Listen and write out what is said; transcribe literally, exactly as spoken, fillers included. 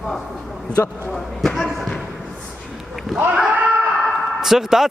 Uzat. Çıx da.